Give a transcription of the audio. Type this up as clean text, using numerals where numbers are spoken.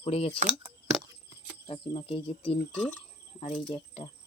পড়ে গেছে কাকিমাকে, এই যে তিনটে আর এই যে একটা।